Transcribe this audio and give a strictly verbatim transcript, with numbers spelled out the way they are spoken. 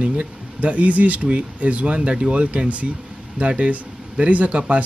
It. The easiest way is one that you all can see, that is, there is a capacitor.